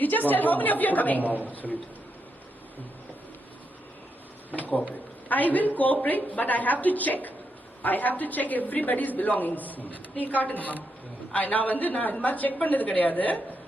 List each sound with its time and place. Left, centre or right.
0.0 s a woman's voice: left
5.3 s a woman's voice: left